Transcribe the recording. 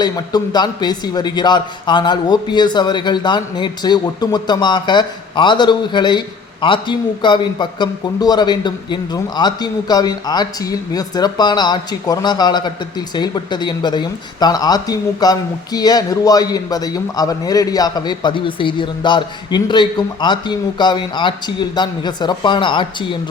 மட்டும்தான் பேசி வருகிறார். ஆனால் ஓபிஎஸ் அவர்கள் தான் நேற்று ஒட்டுமொத்தமாக ஆதரவுகளை அதிமுகவின் பக்கம் கொண்டு வர வேண்டும் என்றும், அதிமுகவின் ஆட்சியில் மிக சிறப்பான ஆட்சி கொரோனா காலகட்டத்தில் செயல்பட்டது என்பதையும், தான் அதிமுகவின் முக்கிய நிர்வாகி என்பதையும் அவர் நேரடியாகவே பதிவு செய்திருந்தார். இன்றைக்கும் அதிமுகவின் ஆட்சியில் தான் மிக சிறப்பான ஆட்சி என்றும்.